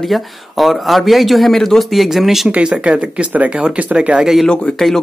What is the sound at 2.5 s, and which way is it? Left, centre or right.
Speech, right.